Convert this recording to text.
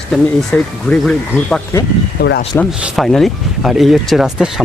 আমি এই সাইড ঘুরে ঘুরে ঘুরপাক খেয়ে তারপরে আসলাম ফাইনালি। আর এই হচ্ছে রাস্তার।